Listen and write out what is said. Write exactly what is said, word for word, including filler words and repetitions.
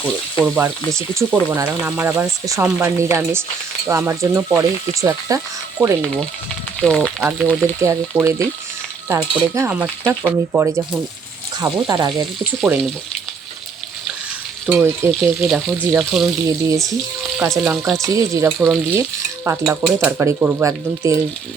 করবো, আর বেশি কিছু করবো না, কারণ আমার আবার আজকে সোমবার নিরামিষ, তো আমার জন্য পরে কিছু একটা করে নেব। তো আগে ওদেরকে আগে করে দিই, তারপরে গা আমারটা আমি পরে যখন খাবো তার আগে আগে কিছু করে নেব। তো একে একে দেখো জিরা ফোড়ন দিয়ে দিয়েছি, কাঁচা লঙ্কা চিড়ে জিরা ফোড়ন দিয়ে পাতলা করে তরকারি করব, একদম তেল।